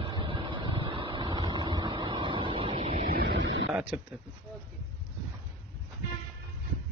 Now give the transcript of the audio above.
చెప్తాను.